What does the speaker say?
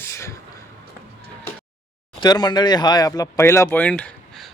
तर मंडळी, हा आहे आपला पहिला पॉईंट.